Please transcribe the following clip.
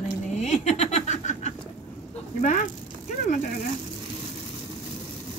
Diba? Ganun man talaga.